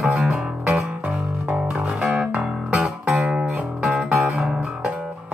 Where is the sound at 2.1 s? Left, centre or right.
Right.